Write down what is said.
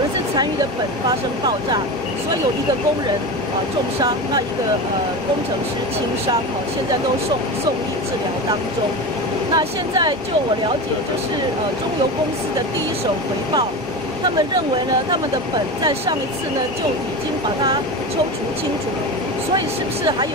是残余的苯发生爆炸，所以有一个工人重伤，那一个工程师轻伤，现在都送医治疗当中。那现在就我了解，就是中油公司的第一手回报，他们认为呢，他们的苯在上一次呢就已经把它抽除清楚了，所以是不是还有？